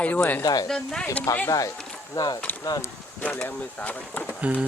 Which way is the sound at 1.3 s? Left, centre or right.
Left.